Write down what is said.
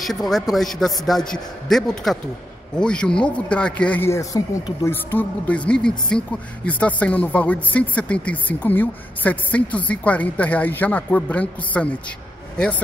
Chevrolet Proace da cidade de Botucatu. Hoje o novo Tracker RS 1.2 Turbo 2025 está saindo no valor de R$ 175.740 já na cor branco Summit. Essa